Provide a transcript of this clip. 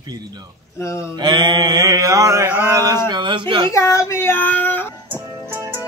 Petey though. Oh, hey, all right, let's go, let's go. He got me out.